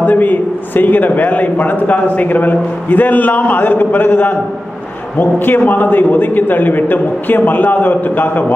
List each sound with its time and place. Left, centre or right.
0.0 s a man's voice: left